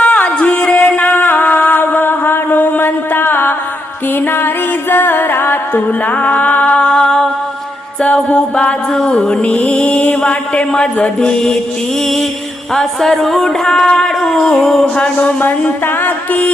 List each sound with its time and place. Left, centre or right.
0.0 s music: left
1.0 s mantra: left
4.1 s music: left
6.7 s music: centre
8.0 s music: left
8.9 s music: centre
9.2 s a man's voice: left
9.5 s mantra: left
12.7 s a sound: centre
14.9 s a man's voice: left
15.4 s a sound: left